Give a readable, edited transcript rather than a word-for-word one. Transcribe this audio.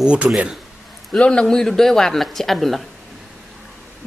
Wuutu leen. Loolu nag muy lu doy waar nag ci àdduna.